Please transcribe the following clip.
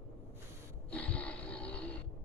(no speech)